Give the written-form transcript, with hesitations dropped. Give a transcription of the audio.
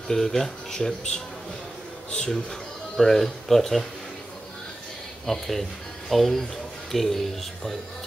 Burger, chips, soup, bread, butter. Okay, Old Gueuze by